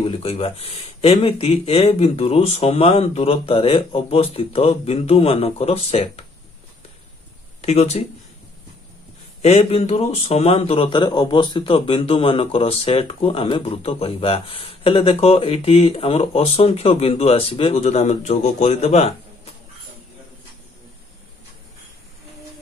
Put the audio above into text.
ବୋଲି କହିବା। ଏମିତି ଏ ବିନ୍ଦୁରୁ ସମାନ ଦୂରତାରେ ଅବସ୍ଥିତ ବିନ୍ଦୁମାନଙ୍କର ସେଟ୍। ଠିକ ଅଛି, ଏ ବିନ୍ଦୁରୁ ସମାନ ଦୂରତାରେ ଅବସ୍ଥିତ ବିନ୍ଦୁମାନଙ୍କର ସେଟ୍କୁ ଆମେ ବୃତ୍ତ କହିବା। ହେଲେ ଦେଖ, ଏଇଠି ଆମର ଅସଂଖ୍ୟ ବିନ୍ଦୁ ଆସିବେ, ଯଦି ଆମେ ଯୋଗ କରିଦେବା।